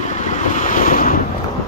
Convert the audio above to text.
(no speech)